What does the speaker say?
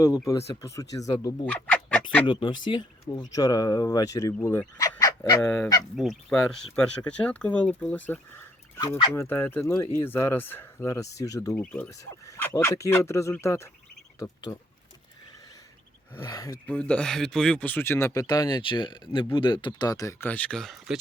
Вилупилися, по суті, за добу абсолютно всі. Вчора ввечері був перше каченятко вилупилося, якщо ви пам'ятаєте. Ну і зараз всі вже долупилися. Отакий от результат. Тобто відповів, по суті, на питання, чи не буде топтати качка.